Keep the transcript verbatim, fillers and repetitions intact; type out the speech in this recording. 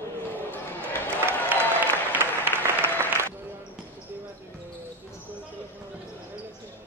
Brian, ¿qué te iba a decir? Eh, ¿Tienes tú el teléfono de Miguel?